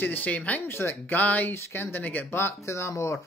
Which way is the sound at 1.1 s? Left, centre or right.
Left.